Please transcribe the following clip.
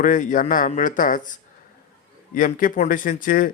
यांना मिळताच MK फाउंडेशनचे.